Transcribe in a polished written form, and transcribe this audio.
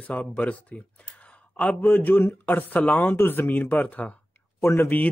साहब बरस थी। अब जो अरसलान तो ज़मीन पर था और नवीद।